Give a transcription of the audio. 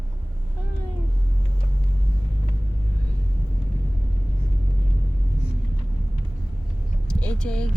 এই যে।